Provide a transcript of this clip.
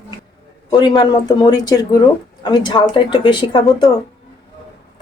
পরিমাণ মতো মরিচের গুঁড়ো। আমি ঝালটা একটু বেশি খাবো তো।